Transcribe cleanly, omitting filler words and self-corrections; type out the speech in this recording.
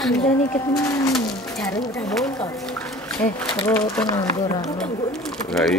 Ini ket mau. Jaring udah montol. Roro nang ora. Lah.